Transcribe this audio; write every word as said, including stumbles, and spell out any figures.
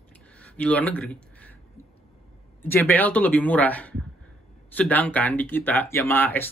Di luar negeri J B L tuh lebih murah. Sedangkan di kita Yamaha S.